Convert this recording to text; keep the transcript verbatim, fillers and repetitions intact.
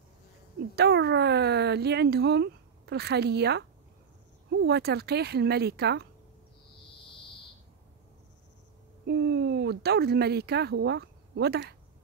الدور اللي عندهم في الخلية هو تلقيح الملكة، والدور الملكة هو وضع.